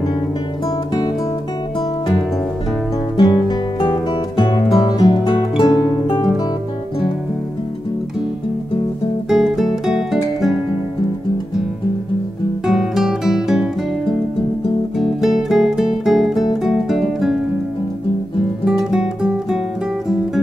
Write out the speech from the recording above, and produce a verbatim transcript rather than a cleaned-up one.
(no speech)